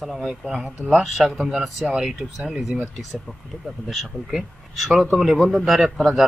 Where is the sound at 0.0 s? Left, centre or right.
Centre.